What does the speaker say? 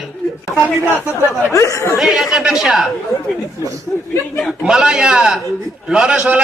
नाही, याच्यापेक्षा मला या लॉरसवाला.